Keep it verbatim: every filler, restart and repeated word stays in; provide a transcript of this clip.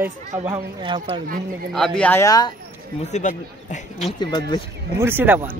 अब हम यहाँ पर घूमने के लिए अभी आया मुसीबत मुसीबत मुर्शिदाबाद।